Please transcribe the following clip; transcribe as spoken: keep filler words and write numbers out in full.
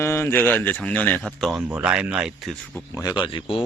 제가 이제 작년에 샀던 뭐 라임라이트 수국 뭐 해가지고.